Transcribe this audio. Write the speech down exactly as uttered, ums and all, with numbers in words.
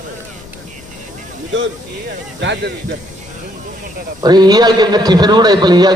మరి ఇవాళకి ఇంకా టిఫిన్ కూడా అయిపోయింది. ఇవాళ.